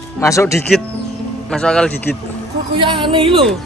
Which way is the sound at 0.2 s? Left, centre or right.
Centre.